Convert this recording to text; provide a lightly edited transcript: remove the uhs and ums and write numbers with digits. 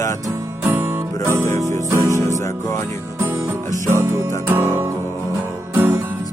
Проти фізичних законів, а що тут такого?